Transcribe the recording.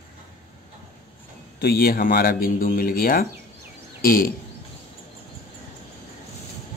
तो ये हमारा बिंदु मिल गया ए।